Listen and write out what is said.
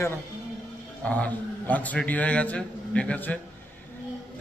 আর lunch ready হয়ে গেছে, ঠিক আছে।